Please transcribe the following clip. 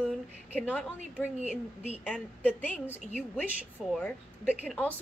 Can not only bring in the things you wish for, but can also